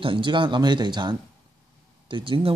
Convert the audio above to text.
突然之間諗起地產，點解？